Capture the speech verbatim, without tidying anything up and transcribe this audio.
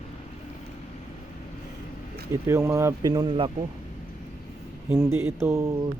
Ito yung mga pinunla ko. Hindi ito.